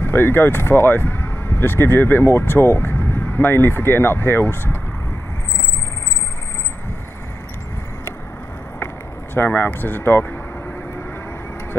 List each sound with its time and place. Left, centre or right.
0.0 s speech: left
9.3 s speech: left